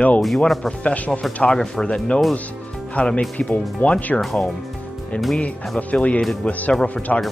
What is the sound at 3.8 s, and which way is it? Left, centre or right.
Speech, left.